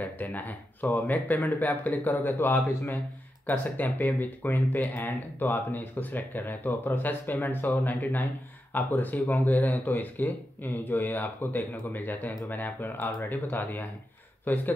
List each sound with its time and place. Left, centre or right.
0.0 s speech: left